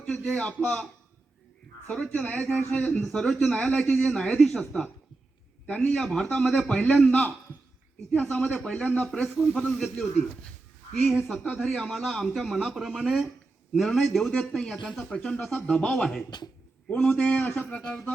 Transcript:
जे आपला सर्वोच्च न्यायालयाचे जे न्यायाधीश असतात, त्यांनी या भारतामध्ये पहिल्यांदा, इतिहासामध्ये पहिल्यांदा प्रेस कॉन्फरन्स घेतली होती की हे सत्ताधारी आम्हाला आमच्या मनाप्रमाणे निर्णय देऊ देत नाही आहे, त्यांचा प्रचंड असा दबाव आहे. कोण होते अशा प्रकारचा?